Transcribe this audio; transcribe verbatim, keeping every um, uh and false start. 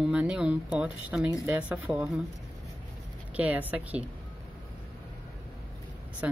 Uma neon pothos também dessa forma, que é essa aqui. Essa.